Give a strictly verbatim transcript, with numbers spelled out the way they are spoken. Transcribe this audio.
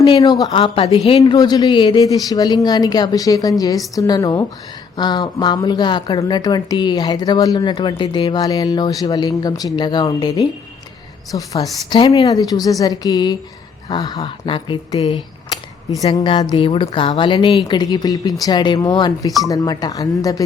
నేను ఆ పదిహేను రోజులు ఏదైతే శివలింగానికి అభిషేకం చేస్తున్నానో, మామూలుగా అక్కడ ఉన్నటువంటి హైదరాబాద్లో ఉన్నటువంటి దేవాలయంలో శివలింగం చిన్నగా ఉండేది. So first time నేను అది చూసేసరికి ఆహా, నాకైతే నిజంగా దేవుడు కావాలనే ఇక్కడికి పిలిపించాడేమో అనిపించింది అనమాట. అంత.